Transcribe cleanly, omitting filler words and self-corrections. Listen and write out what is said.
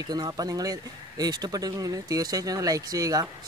അപ്പോൾ നിങ്ങൾ ഇഷ്ടപ്പെട്ടെങ്കിൽ തീർച്ചയായിട്ടും ഒന്ന് ലൈക്ക് ചെയ്യുക.